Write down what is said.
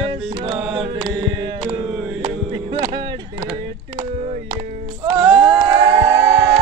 Happy birthday to you. Birthday to you.